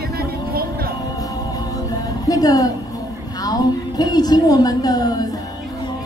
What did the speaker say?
那个好，可以请我们的。